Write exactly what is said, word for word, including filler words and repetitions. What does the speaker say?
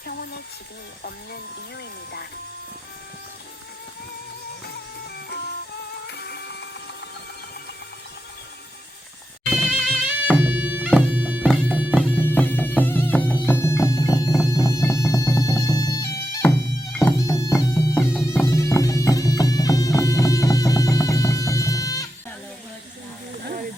평온의 집이 없는 이유입니다.